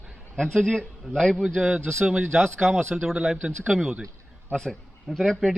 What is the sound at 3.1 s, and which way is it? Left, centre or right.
A man's voice, centre.